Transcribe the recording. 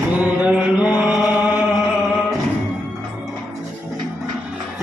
முதல்வா.